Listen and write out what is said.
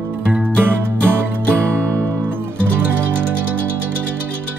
(no speech)